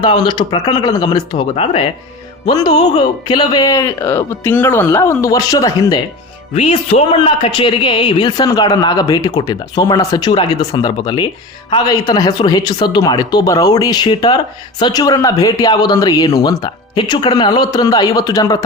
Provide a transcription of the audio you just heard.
ಒಂದಷ್ಟು ಪ್ರಕರಣಗಳನ್ನು ಗಮನಿಸ್ತಾ ಹೋಗೋದಾದ್ರೆ, ಒಂದು ಕೆಲವೇ ತಿಂಗಳು ಅಲ್ಲ, ಒಂದು ವರ್ಷದ ಹಿಂದೆ ವಿ ಸೋಮಣ್ಣ ಕಚೇರಿಗೆ ಈ ವಿಲ್ಸನ್ ಗಾರ್ಡನ್ ಆಗ ಭೇಟಿ ಕೊಟ್ಟಿದ್ದ. ಸೋಮಣ್ಣ ಸಚಿವರಾಗಿದ್ದ ಸಂದರ್ಭದಲ್ಲಿ ಆಗ ಈತನ ಹೆಸರು ಹೆಚ್ಚು ಸದ್ದು ಮಾಡಿತ್ತು. ಒಬ್ಬ ರೌಡಿ ಶೀಟರ್ ಸಚಿವರನ್ನ ಭೇಟಿಯಾಗೋದಂದ್ರೆ ಏನು ಅಂತ. ಹೆಚ್ಚು ಕಡಿಮೆ 40ರಿಂದ 50 ಜನರ.